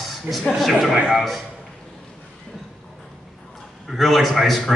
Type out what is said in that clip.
Shipped to my house. Who here likes ice cream?